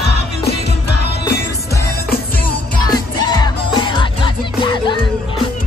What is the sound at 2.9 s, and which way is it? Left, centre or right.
Music, centre.